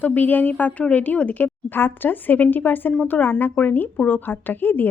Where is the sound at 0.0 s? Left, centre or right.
Left.